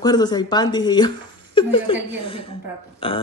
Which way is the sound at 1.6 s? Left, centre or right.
Centre.